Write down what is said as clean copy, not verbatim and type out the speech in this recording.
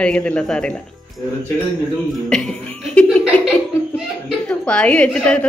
കഴിക്കത്തില്ല, സാരില്ല. വായി വെച്ചിട്ട്.